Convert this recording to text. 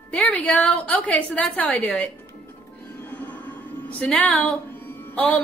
There we go. Okay, so that's how I do it. So now, all